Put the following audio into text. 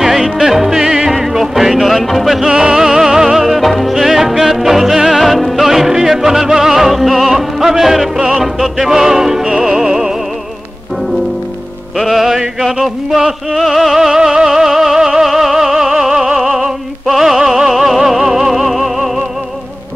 Hay testigos que ignoran tu pesar, seca tu llanto y ríe con alborozo. A ver pronto, che mozo, tráiganos más.